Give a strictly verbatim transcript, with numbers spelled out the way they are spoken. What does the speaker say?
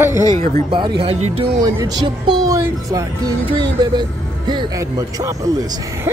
Hey, hey, everybody, how you doing? It's your boy, Fly King Dream, baby, here at Metropolis.